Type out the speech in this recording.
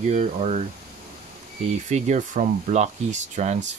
Or a figure from Blokees.